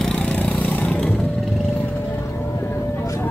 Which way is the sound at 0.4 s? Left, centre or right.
Left.